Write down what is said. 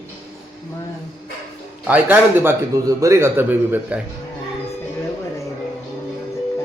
मग. आई, काय म्हणते बाकी तुझं? बरी का तब्येत बिब्येत काय? हा, सगळं बरं आहे बाबा माझं.